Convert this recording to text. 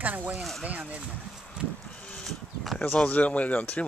Kind of weighing it down, isn't it? As long as it didn't weigh it down too